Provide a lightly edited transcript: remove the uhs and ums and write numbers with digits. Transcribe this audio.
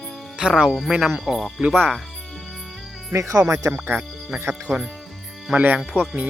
ถ้าเราไม่นำออกหรือว่า ไม่เข้ามาจำกัดนะครับทุกคน แมลงพวกนี้